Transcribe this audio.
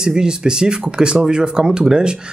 Vídeo em específico, porque senão o vídeo vai ficar muito grande.